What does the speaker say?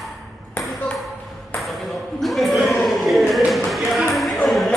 Itu.